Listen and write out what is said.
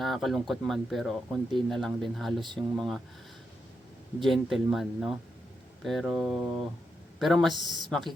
Nakakalungkot man pero konti na lang din halos yung mga gentleman, no? Pero mas.